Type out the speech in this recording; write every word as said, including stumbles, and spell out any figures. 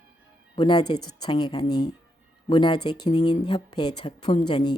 문화재 조창에 가니 문화재 기능인 협회 작품전이.